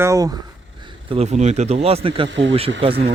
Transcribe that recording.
Телефонуйте до власника по вище вказаному.